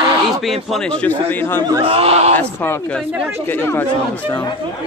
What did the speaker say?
He's being punished just for being homeless. S. Parker, get your badge numbers down.